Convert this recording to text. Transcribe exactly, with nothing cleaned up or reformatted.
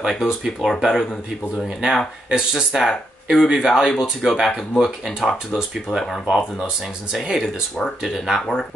Like those people are better than the people doing it now. It's just that it would be valuable to go back and look and talk to those people that were involved in those things and say, hey, did this work? Did it not work?